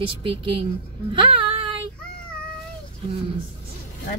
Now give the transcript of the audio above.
Speaking. Hi! Hi!